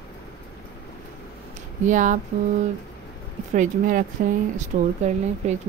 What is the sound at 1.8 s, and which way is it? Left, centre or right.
Speech, right.